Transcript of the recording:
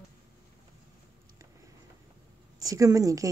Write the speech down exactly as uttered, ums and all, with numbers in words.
지금은 이게